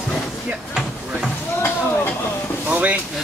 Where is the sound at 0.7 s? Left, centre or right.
Centre.